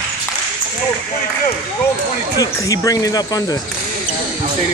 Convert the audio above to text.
He bringing it up under.